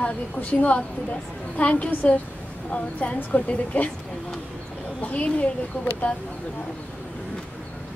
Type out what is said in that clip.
ಹಾಗೆ ಖುಷಿನೂ ಆಗ್ತಿದೆ. Thank you sir, chance ಕೊಟ್ಟಿದ್ದಕ್ಕೆ. ಏನು ಹೇಳಬೇಕು ಗೊತ್ತಾಗ್ತಿಲ್ಲ.